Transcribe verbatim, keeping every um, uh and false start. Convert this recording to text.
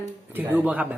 ถือดูบ่ครับแบบ